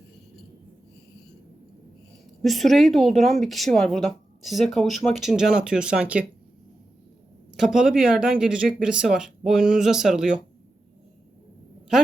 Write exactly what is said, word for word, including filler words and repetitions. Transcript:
Bir süreyi dolduran bir kişi var burada. Size kavuşmak için can atıyor sanki. Kapalı bir yerden gelecek birisi var. Boynunuza sarılıyor. Her